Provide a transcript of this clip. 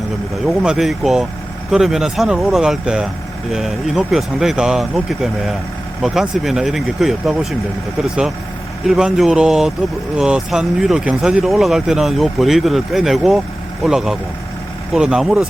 겁니다. 요거만 돼 있고 그러면은 산을 올라갈 때 이 높이가 상당히 다 높기 때문에 뭐 간섭이나 이런 게 거의 없다 보시면 됩니다. 그래서 일반적으로 산 위로 경사지로 올라갈 때는 요 브레이드를 빼내고 올라가고, 그리고 나무를